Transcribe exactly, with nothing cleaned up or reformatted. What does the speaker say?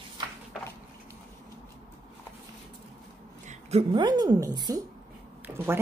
Good morning, Macy. What